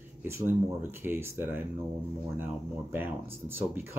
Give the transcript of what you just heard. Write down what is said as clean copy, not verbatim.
It's really more of a case that I'm no more now more balanced. And so because